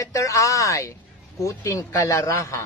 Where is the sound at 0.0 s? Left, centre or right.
Left.